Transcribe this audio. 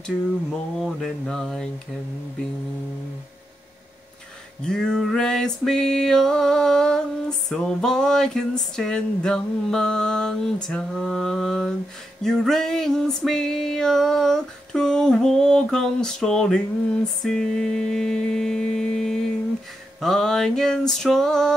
Do more than I can be. You raise me up so I can stand on mountain. You raise me up to walk on stormy sea. I am strong.